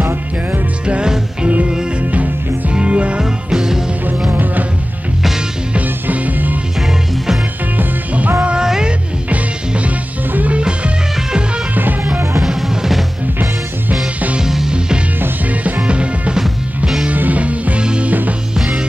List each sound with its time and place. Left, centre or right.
0.0 s music: right
0.8 s music: right
2.7 s music: right
4.3 s music: right
5.8 s music: right
7.7 s music: right
8.5 s music: centre
9.3 s music: right
11.7 s music: right
12.4 s music: centre
14.4 s music: centre
15.6 s music: right